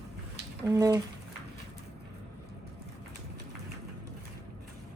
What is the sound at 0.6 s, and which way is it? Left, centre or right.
Speech, centre.